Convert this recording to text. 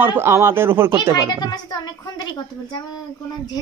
আমাদের উপর করতে পারবে না। আমার সাথে অনেকক্ষণ ধরেই কথা বলছে, আমি কোনো।